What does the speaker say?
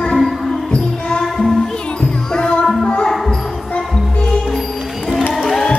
ที่นั้น โปรดฟังสักนิดเถิ